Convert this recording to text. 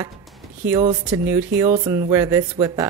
Heels to nude heels and wear this with